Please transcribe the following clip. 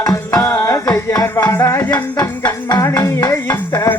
செய்யார் வாடா எந்தன் கண்மணியே. இத்த.